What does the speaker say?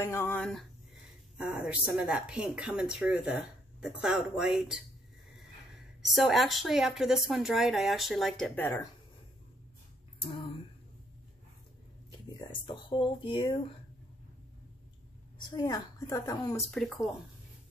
On. There's some of that pink coming through the cloud white. So actually, after this one dried, I actually liked it better. Give you guys the whole view. So yeah, I thought that one was pretty cool.